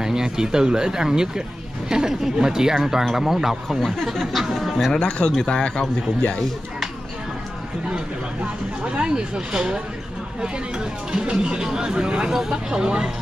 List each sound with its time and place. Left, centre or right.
0.0 s speech: centre
3.6 s speech: centre
4.9 s a man's voice: left
8.8 s speech: right
11.1 s speech: right